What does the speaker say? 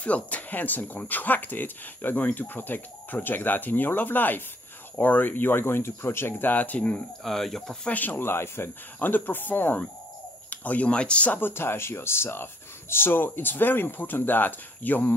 Feel tense and contracted, you are going to project that in your love life, or you are going to project that in your professional life and underperform, or you might sabotage yourself. So it's very important that your